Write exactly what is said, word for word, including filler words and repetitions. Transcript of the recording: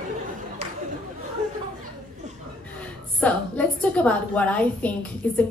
So let's talk about what I think is the